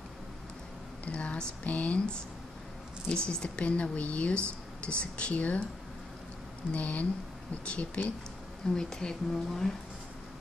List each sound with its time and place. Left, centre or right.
1.0 s speech: left
6.7 s speech: left
8.7 s speech: centre